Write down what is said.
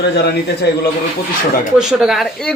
যারা নিতে চায় এগুলো পড়বে 2500 টাকা। 2500 টাকা। আর।